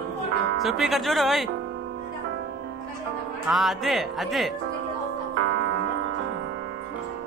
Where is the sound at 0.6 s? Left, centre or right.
Centre.